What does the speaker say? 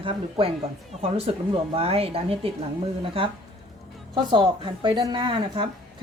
ครับ หรือแกว่งก่อนเอาความรู้สึกหลวมๆไว้ ดันให้ติดหลังมือนะครับ ข้อศอกหันไปด้านหน้านะครับ